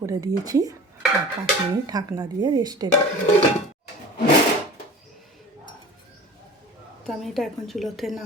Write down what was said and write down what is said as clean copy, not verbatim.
করে দিয়েছি আর 5 মিনিট ঢাকনা দিয়ে রেস্টে রেখে দেবো। তো আমি এটা এখন চুলোতে।